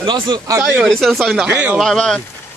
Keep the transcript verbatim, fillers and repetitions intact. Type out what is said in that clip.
Nosso amigo Sai, Yuri, você não sabe narrar, não, vai, vai.